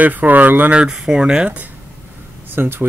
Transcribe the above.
For our Leonard Fournette, since we